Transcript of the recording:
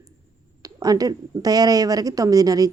అంటే తయారయ్యే వరకు 9.5.